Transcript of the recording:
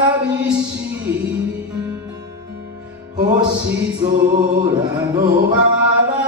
寂しい星空のバラ。